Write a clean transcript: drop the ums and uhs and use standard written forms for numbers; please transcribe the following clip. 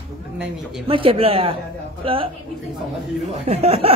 ไม่มีเจ็บ ไม่เจ็บเลยอ่ะแล้ว ถึง2 นาทีหรือเปล่า